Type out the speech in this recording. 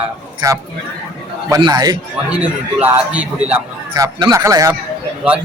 ครับ วันไหน วันที่1 ตุลาที่บุรีรัมย์ครับ ครับ น้ำหนักเท่าไหร่ครับ 100